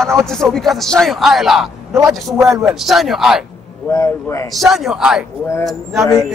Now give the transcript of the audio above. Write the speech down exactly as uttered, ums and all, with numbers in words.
Na wote sɛ obi ka sɛ "Shine your eye" la, na wagye so well well. Shine your eye. Well, well. Shine your eye. Well. Nyame.